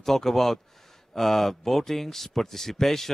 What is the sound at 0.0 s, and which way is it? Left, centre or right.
Speech, centre.